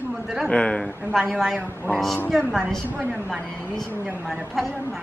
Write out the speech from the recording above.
분들은 예. 많이 와요. 올해 아. 10년 만에, 15년 만에, 20년 만에, 8년 만에.